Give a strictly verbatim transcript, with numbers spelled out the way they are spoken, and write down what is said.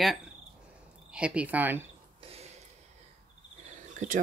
Yep. Happy phone. Good job.